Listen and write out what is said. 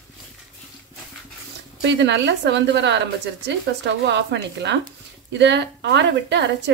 இப்போ இது நல்லா செவந்து வர ஆரம்பிச்சிருச்சு. இப்போ ஸ்டவ் ஆஃப் பண்ணிக்கலாம். இதை ஆற விட்டு அரைச்சி.